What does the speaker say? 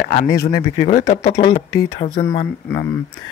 আনি যোনে বিক্ৰী কৰে, তাত ল'লে 30,000মান।